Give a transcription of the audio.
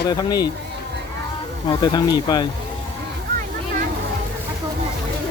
แต่ทางนี้ ออกแต่ทางนี้ไป